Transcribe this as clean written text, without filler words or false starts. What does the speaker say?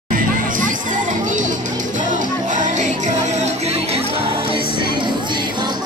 Juste l'ami.